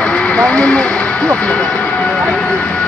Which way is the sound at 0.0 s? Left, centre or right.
Left.